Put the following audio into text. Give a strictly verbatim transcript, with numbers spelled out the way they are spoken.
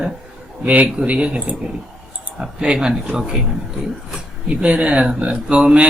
வேக்குரிய category apply பண்ணிட்டு okay பண்ணிட்டு இப்போ எப்போவுமே.